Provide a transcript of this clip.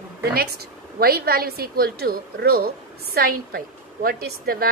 The next, y value is equal to rho sin pi. What is the